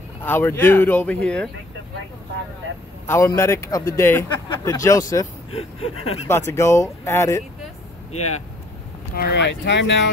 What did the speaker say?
Our dude over here, our medic of the day, the Joseph, is about to go at it. Yeah. All right, time now.